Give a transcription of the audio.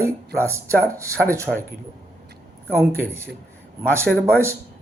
Plus 4, 6.5 kilo. অঙ্কের হিসেব। মাসের বয়স।